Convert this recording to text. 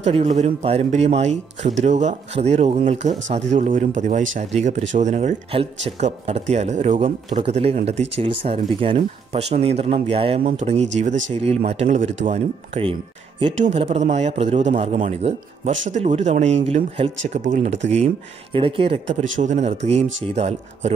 തടിയുള്ളവരും പാരമ്പര്യമായി ഹൃദ്രോഗ ഹൃദയരോഗങ്ങൾക്ക് സാധ്യതയുള്ളവരും പതിവായി ശാരീരിക പരിശോധനകൾ, ഹെൽത്ത് ചെക്കപ്പ് നടത്തിയാൽ രോഗം തുടക്കത്തിലേ കണ്ടെത്തി ചികിത്സ ആരംഭിക്കാനും ഭക്ഷണ നിയന്ത്രണം, വ്യായാമം തുടങ്ങി ജീവിതശൈലിയിൽ മാറ്റങ്ങൾ വരുത്തുവാനും കഴിയും. ഏറ്റവും ഫലപ്രദമായ പ്രതിരോധ മാർഗമാണിത്. വർഷത്തിൽ ഒരു തവണയെങ്കിലും ഹെൽത്ത് ചെക്കപ്പുകൾ നടത്തുകയും ഇടയ്ക്ക് രക്തപരിശോധന നടത്തുകയും ചെയ്താൽ.